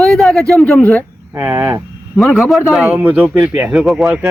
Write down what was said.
જોઈ તા કે ચમ ચમ છે. હા. મને ખબર તારી. હવે હું જો પેલી ભેંસનું કોક વાર.